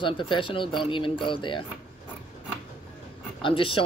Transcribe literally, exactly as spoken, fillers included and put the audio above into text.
Unprofessional, don't even go there. I'm just showing.